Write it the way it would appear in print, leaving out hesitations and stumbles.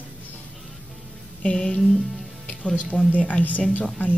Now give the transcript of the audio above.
El que corresponde al centro, al